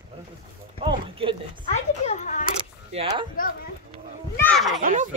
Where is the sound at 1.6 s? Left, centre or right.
Left.